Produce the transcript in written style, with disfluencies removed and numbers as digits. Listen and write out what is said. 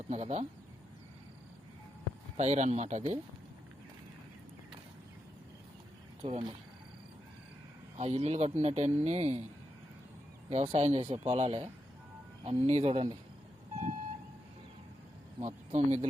కదా పైరు అన్నమాట అది. చూడండి, ఆ ఇల్లులు కట్టినట్టన్నీ వ్యవసాయం చేసే పొలాలే అన్నీ. చూడండి, మొత్తం మిద్దులు.